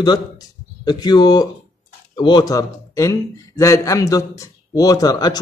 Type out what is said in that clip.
Dot Q water in زائد M dot water H.